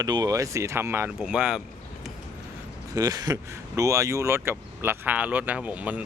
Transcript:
ดูแบบว่าสีทำมาผมว่า คือ ดูอายุรถกับราคารถนะครับผมมัน